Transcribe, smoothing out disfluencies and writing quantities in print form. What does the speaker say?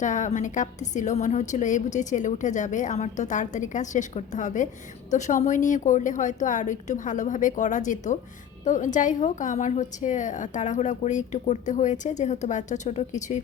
মানে কাঁপতেছিল, মনে হচ্ছিল এই বুঝি ছেলে উঠে যাবে, আমার তো তাড়াতাড়ি কাজ শেষ করতে হবে। তো সময় নিয়ে করলে হয়তো আরও একটু ভালোভাবে করা যেত। তো যাই হোক, আমার হচ্ছে তাড়াহুড়া করে একটু করতে হয়েছে, যেহেতু বাচ্চা ছোট কিছুই।